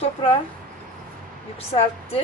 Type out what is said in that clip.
Toprağı yükseltti.